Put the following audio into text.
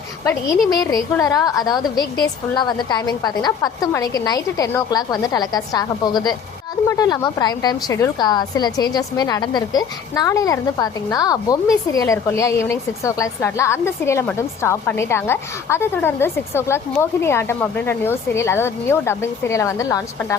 But இனிமேல் ரெகுலராக, அதாவது வீக் டேஸ் ஃபுல்லாக வந்து டைமிங் பார்த்தீங்கன்னா 10 மணிக்கு நைட்டு 10 ஓ கிளாக் வந்து டெலிகாஸ்ட் ஆக போகுது. அது மட்டும் இல்லாமல் prime time schedule சில சேஞ்சஸுமே நடந்திருக்கு. நாளையிலேருந்து பார்த்தீங்கன்னா பொம்மை சீரியல் இருக்கும் இல்லையா, ஈவினிங் 6 ஓ கிளாக் ஸ்லாட்டில், அந்த சீரியலை மட்டும் ஸ்டாப் பண்ணிட்டாங்க. அதை தொடர்ந்து 6 ஓ கிளாக் மோகினி ஆட்டம் அப்படின்ற நியூ சீரியல், அதாவது நியூ டப்பிங் சீரியலை வந்து லான்ச் பண்ணுறாங்க.